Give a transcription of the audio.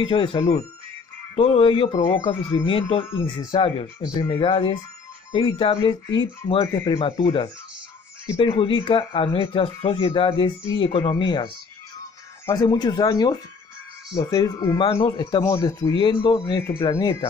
De salud. Todo ello provoca sufrimientos innecesarios, enfermedades evitables y muertes prematuras, y perjudica a nuestras sociedades y economías. Hace muchos años, los seres humanos estamos destruyendo nuestro planeta.